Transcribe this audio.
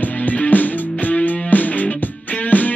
(no speech)